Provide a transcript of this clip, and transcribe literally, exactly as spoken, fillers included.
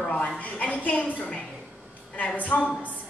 On, and he came for me, and I was homeless.